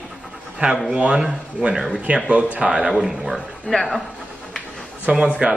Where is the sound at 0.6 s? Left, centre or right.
Right.